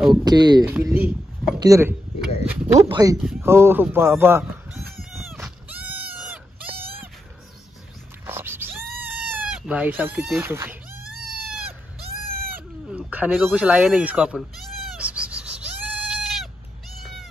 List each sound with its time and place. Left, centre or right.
0.1 s speech: centre
0.7 s a sound: centre
1.6 s speech: centre
5.1 s goat: centre
8.3 s a sound: centre
9.0 s goat: centre
11.1 s cat: centre
12.9 s speech: centre
15.0 s goat: centre
17.0 s cat: centre